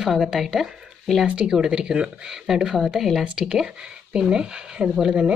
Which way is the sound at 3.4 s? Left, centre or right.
Centre.